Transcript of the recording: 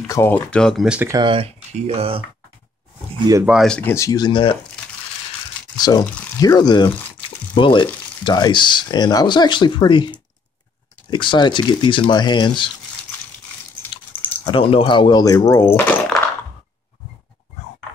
Called Doug Mistikai. He advised against using that. So here are the bullet dice, and I was actually pretty excited to get these in my hands. I don't know how well they roll.